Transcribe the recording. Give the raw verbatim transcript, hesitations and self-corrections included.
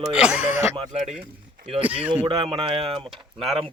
MLA గారు మాట్లాడి ఇదో జీవో కూడా మన నారం.